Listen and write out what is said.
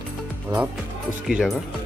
और आप उसकी जगह।